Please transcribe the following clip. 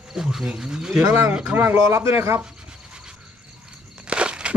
ข้างล่างข้างล่างรอรับด้วยนะครับ